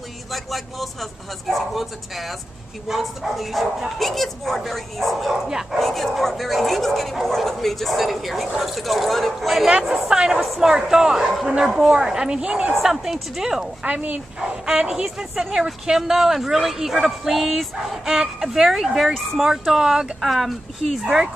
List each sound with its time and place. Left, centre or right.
0.3 s speech: centre
5.5 s speech: centre
5.8 s speech: centre
12.7 s speech: centre
13.8 s speech: right
20.2 s speech: centre